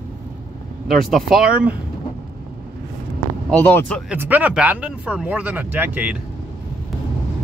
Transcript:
There's the farm. Although it's been abandoned for more than a decade.